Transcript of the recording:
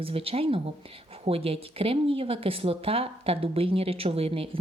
Звичайного входять кремнієва кислота та дубильні речовини.